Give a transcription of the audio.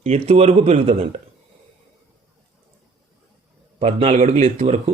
ఎత్తు వరకు పెరుగుతుందంట. 14 అడుగుల ఎత్తు వరకు.